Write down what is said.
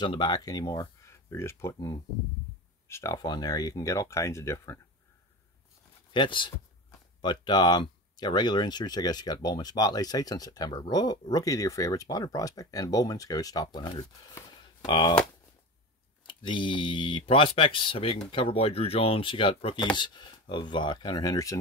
On the back anymore. They're just putting stuff on there. You can get all kinds of different hits. But yeah, regular inserts, I guess you got Bowman Spotlight, Sights on September, Rookie of the Year Favorites, Modern Prospect, and Bowman Scouts Top 100. The prospects, I mean, cover boy Drew Jones. You got rookies of Connor Henderson.